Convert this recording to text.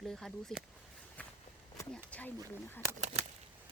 เลยค่ะดูสิ เนี่ยใช่หมดเลยนะคะทุกคน